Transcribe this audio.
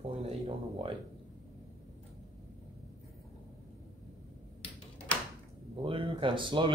0.8 on the white. Blue kind of slowly.